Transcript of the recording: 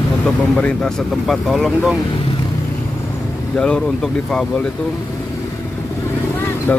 Untuk pemerintah setempat, tolong dong jalur untuk difabel itu dan.